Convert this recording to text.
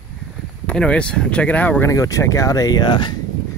Anyways, check it out. We're gonna go check out a